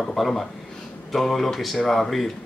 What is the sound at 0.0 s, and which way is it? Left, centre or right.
Speech, centre.